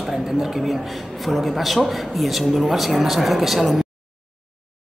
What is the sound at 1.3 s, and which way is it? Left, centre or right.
A man's voice, centre.